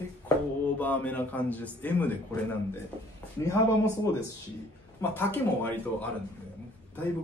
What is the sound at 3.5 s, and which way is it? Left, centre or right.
A man's voice, centre.